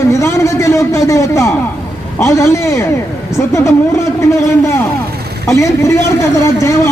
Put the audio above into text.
ನಿಧಾನಗತಿಯಲ್ಲಿ ಹೋಗ್ತಾ ಇದೆ ಇವತ್ತ. ಆದ್ರೆ ಅಲ್ಲಿ ಸತತ 3-4 ತಿಂಗಳುಗಳಿಂದ ಅಲ್ಲಿ ಏನ್ ತಿರುಗಾಡ್ತಾ ಇದ್ದಾರೆ ಜನಗಳು.